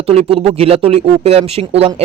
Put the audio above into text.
পূর্ব Ghilatali ও প্রেম Singh Urang.